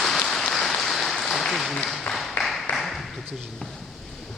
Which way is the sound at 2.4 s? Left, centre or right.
Centre.